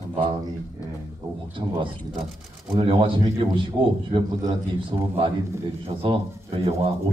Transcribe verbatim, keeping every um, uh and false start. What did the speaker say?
마음이 예, 너무 벅찬 것 같습니다. 오늘 영화 재밌게 보시고 주변 분들한테 입소문 많이 내주셔서 저희 영화.